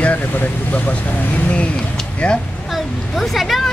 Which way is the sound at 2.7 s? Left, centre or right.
Centre.